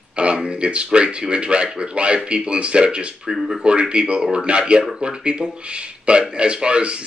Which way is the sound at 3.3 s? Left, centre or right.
Centre.